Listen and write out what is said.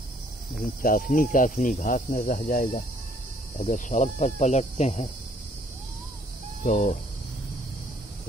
लेकिन चाशनी चाशनी घास में रह जाएगा। अगर सड़क पर पलटते हैं तो।